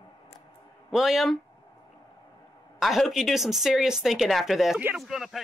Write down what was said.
William, I hope you do some serious thinking after this. He's gonna pay.